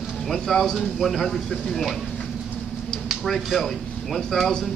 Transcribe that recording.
1,151. Craig Kelly, 1,000.